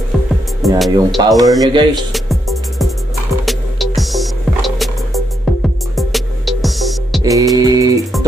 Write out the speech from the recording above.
Yung power niya guys. Ito.